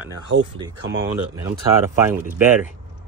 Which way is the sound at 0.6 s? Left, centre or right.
Centre.